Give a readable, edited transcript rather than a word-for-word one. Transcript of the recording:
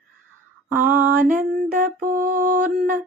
ആനന്ദപൂർണ.